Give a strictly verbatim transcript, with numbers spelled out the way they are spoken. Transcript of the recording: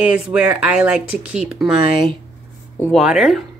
Is where I like to keep my water.